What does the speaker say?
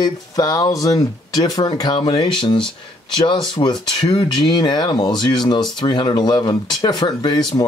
8,000 different combinations just with two gene animals using those 311 different base